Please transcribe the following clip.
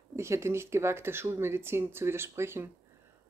Ich hätte nicht gewagt, der Schulmedizin zu widersprechen.